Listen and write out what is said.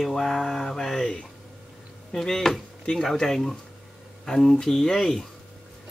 啊喂，B B 癲狗症，銀皮 A。